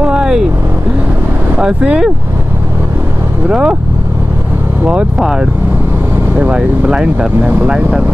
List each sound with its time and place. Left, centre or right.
0.0 s vehicle: centre
1.6 s speech: centre
3.4 s speech: centre
5.2 s speech: centre
6.3 s speech: right
6.9 s speech: centre